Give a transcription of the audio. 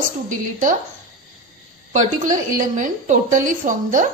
To delete a particular element totally from the